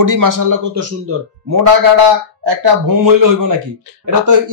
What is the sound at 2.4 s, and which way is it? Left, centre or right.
Speech, right.